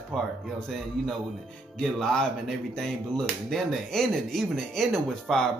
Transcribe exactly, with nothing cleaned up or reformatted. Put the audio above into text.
Part, you know what I'm saying? You know, when it get live and everything, but look, and then the ending, even the ending was fire.